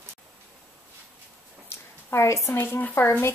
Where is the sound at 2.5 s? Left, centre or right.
Left.